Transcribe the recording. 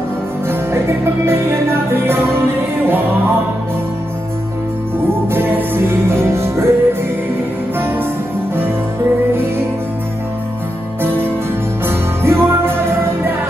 Take it from me, you're not the only one who can't see straight. You were ever in doubt.